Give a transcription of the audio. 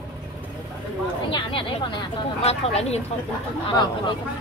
ញ៉ាំនេះអីបងណា មកថតឡើងនេះយើងថតអត់។